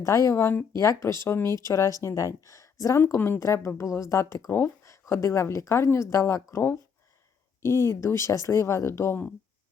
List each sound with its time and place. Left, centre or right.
0.0 s speech: left
3.2 s a woman's voice: left